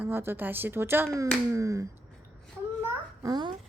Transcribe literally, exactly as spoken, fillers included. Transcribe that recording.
상어도 다시 도전. 엄마? 응?